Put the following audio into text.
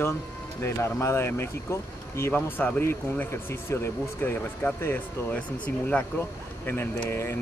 De la Armada de México, y vamos a abrir con un ejercicio de búsqueda y rescate. Esto es un simulacro en